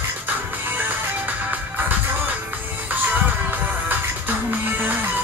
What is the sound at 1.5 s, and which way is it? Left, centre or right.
Music, right.